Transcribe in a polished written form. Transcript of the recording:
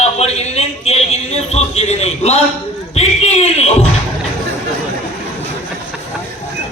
कापड गिरणी नाही, तेल गिरणी नाही, सूत गिरणी नाही. मग? पीठ गिरणी.